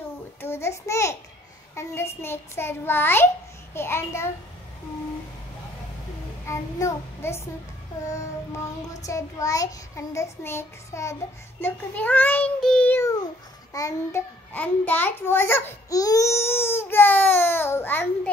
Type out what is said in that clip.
To the snake. And the snake said, why? And no, this mongoose said, why? And the snake said, look behind you. And that was an eagle. And